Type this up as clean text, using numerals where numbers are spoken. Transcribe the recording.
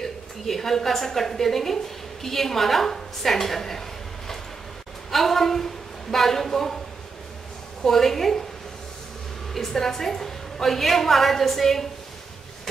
ये हल्का सा कट दे देंगे कि ये हमारा सेंटर है। अब हम बाजू को खोलेंगे इस तरह से, और ये हमारा जैसे।